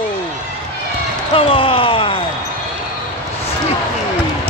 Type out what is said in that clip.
Come on! Jeez.